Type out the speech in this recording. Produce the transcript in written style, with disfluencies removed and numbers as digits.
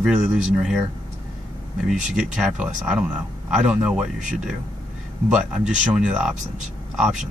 Really losing your hair. Maybe you should get Capillus. I don't know. I don't know what you should do. But I'm just showing you the options.